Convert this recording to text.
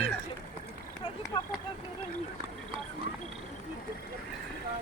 Каже, папа, даже раніше.